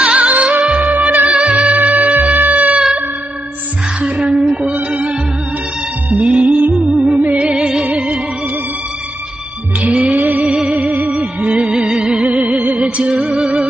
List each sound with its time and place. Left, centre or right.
0.0 s music: right
4.0 s music: centre
9.8 s music: right